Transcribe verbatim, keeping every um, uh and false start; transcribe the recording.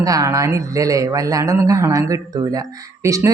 കാണാനില്ലല്ലേ, വല്ലാണ്ടൊന്നും കാണാൻ കിട്ടൂല. വിഷ്ണു.